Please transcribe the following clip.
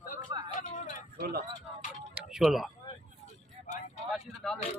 شولا۔